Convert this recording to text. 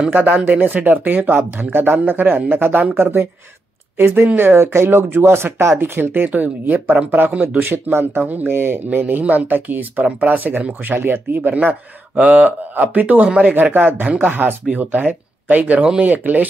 का दान देने से डरते हैं तो आप धन का दान न करें, अन्न का दान कर दें। इस दिन कई लोग जुआ सट्टा आदि खेलते हैं, तो ये परंपरा को मैं दूषित मानता हूँ। मैं नहीं मानता कि इस परंपरा से घर में खुशहाली आती है, वरना अपितु हमारे घर का धन का हास भी होता है। कई घरों में यह क्लेश।